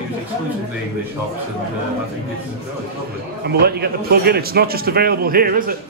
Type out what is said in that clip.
Use exclusively English hops, and I think it's lovely. And we'll let you get the plug in. It's not just available here, is it?